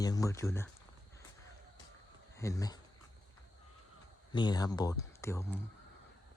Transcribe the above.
ยังมืดอยู่นะ เห็นไหม นี่นะครับโบสถ์ที่ผม